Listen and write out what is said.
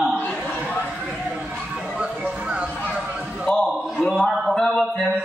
ও গুরু মহারাজ প্রথমে বলছেন।